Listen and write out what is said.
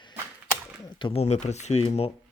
Тому ми працюємо.